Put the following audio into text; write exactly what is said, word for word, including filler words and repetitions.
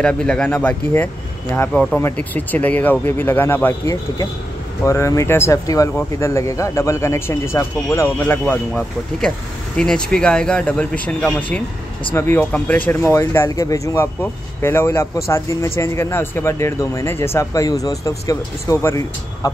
भी लगाना बाकी है। यहाँ पे ऑटोमेटिक स्विच लगेगा, वो भी अभी लगाना बाकी है, ठीक है। और मीटर सेफ्टी वाल को किधर लगेगा, डबल कनेक्शन जैसे आपको बोला वो मैं लगवा दूंगा आपको, ठीक है। तीन एच पी का आएगा डबल पिस्टन का मशीन। इसमें भी कंप्रेशर में ऑयल डाल के भेजूंगा आपको। पहला ऑयल आपको सात दिन में चेंज करना है, उसके बाद डेढ़ दो महीने जैसा आपका यूज़ हो तो उसके इसके ऊपर।